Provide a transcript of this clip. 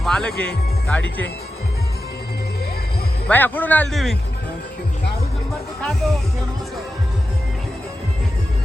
मालक आहे गाडीचे. भैया, कुठून आले तुम्ही? गाड़ी नंबर दिखा दो, फेमस है.